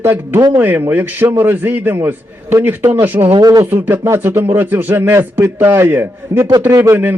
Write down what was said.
Так думаємо, якщо ми розійдемось, то ніхто нашого голосу в 15-му році вже не спитає. Не потрібен він.